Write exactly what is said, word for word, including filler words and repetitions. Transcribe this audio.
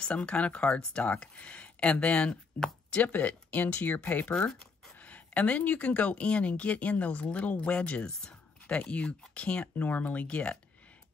Some kind of cardstock, and then dip it into your paper. And then you can go in and get in those little wedges that you can't normally get.